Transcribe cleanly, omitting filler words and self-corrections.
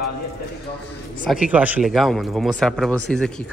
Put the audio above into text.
Sabe o que que eu acho legal, mano? Vou mostrar pra vocês aqui.